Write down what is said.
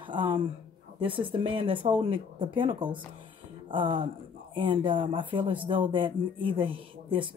This is the man that's holding the pentacles. And I feel as though that either this